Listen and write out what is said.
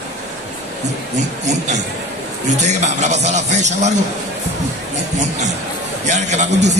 Multa. ¿Y usted qué más? ¿Habrá pasado la fecha o algo? Multa. Y ahora el que va a conducir.